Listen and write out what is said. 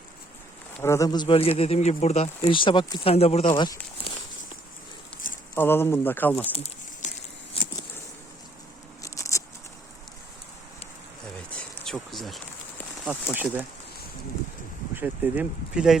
Aradığımız bölge dediğim gibi burada. Enişte bak, bir tane de burada var. Alalım bunu da kalmasın. Evet, çok güzel. At poşete. Poşet dediğim pile.